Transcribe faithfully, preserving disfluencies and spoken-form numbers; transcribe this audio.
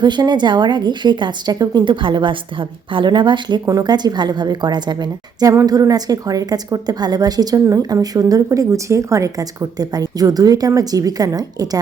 প্রফেশনে যাওয়ার আগে সেই কাজটাকেও কিন্তু ভালোবাসতে হবে। ভালো না বাসলে কোনো কাজই ভালোভাবে করা যাবে না। যেমন ধরুন, আজকে ঘরের কাজ করতে ভালোবাসি জন্যই আমি সুন্দর করে গুছিয়ে ঘরের কাজ করতে পারি। যদিও এটা আমার জীবিকা নয়, এটা।